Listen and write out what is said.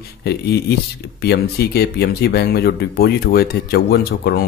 इस PMC bank में जो डिपॉजिट हुए थे 5400 करोड़।